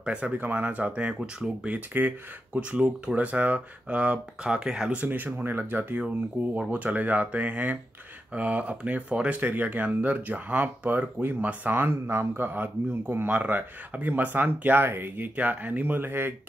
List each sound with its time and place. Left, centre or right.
0.0 s speech: right
2.0 s speech: right
2.6 s speech: centre
4.9 s speech: right
6.0 s speech: right